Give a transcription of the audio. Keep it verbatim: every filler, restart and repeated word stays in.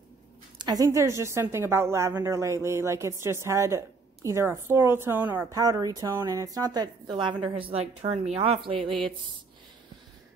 I think there's just something about lavender lately. Like, it's just had either a floral tone or a powdery tone, and it's not that the lavender has like turned me off lately. It's